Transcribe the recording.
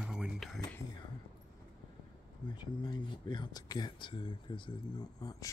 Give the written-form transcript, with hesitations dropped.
Another window here, which I may not be able to get to because there's not much.